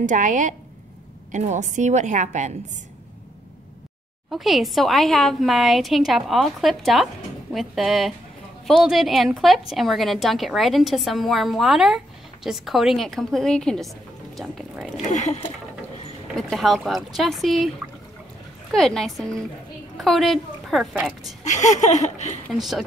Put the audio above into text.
Dye it, and we'll see what happens. Okay, so I have my tank top all clipped up with the folded and clipped, and we're gonna dunk it right into some warm water, just coating it completely. You can just dunk it right in there with the help of Jessie. Good, nice and coated, perfect. And she'll